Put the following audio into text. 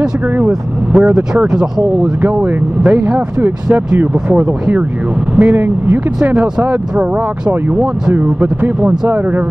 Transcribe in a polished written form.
Disagree with where the church as a whole is going, they have to accept you before they'll hear you. Meaning, you can stand outside and throw rocks all you want to, but the people inside are never